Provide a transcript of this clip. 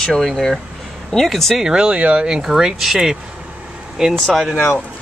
Showing there. And you can see really in great shape inside and out.